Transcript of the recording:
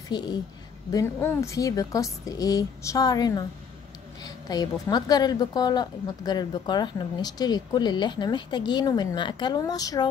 فيه إيه؟ بنقوم فيه بقص إيه؟ شعرنا. طيب وفي متجر البقالة، متجر البقالة إحنا بنشتري كل اللي إحنا محتاجينه من مأكل ومشرب.